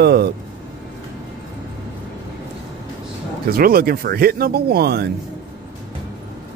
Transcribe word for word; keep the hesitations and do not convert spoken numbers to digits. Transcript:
Up. Because we're looking for hit number one.